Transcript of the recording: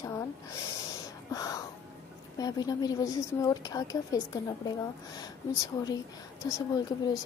जान, मैं अभी ना मेरी वजह से तुम्हें और क्या क्या फेस करना पड़ेगा, I am sorry. तो ऐसे बोल के फिर उसे।